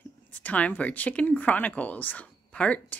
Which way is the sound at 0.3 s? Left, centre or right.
Left.